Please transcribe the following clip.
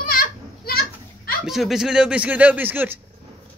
Biscuit biscuit देऊ, biscuit देऊ, biscuit.